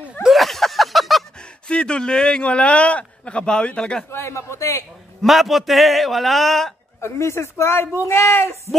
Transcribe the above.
Si Duling, wala. Nakabawi talaga. Ay, maputi. Maputi, wala. Ang misis ko ay bungis.